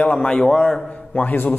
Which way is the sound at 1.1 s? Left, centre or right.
Left.